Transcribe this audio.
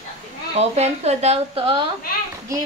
Open ko daw to. Give.